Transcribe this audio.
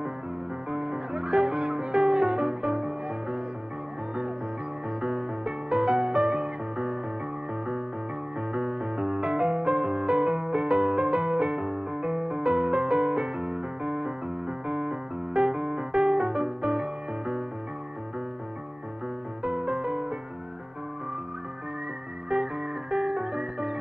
(no speech)